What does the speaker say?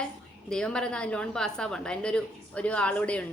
ദൈവം പറയുന്ന ലോൺ പാസ്സാവണ്ട, അതിന്റെ ഒരു ആളിവിടെ ഉണ്ട്.